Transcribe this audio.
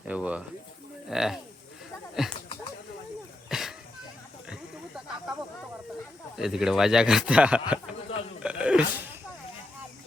हे बघ. ते तिकडे मजा करता.